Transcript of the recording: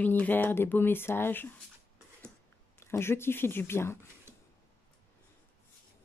L'univers, des beaux messages. Un jeu qui fait du bien.